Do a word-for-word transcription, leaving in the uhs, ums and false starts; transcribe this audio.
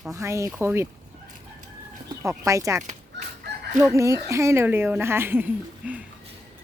ขอให้โควิด ออกไปจาก โลกนี้ให้เร็วๆนะคะ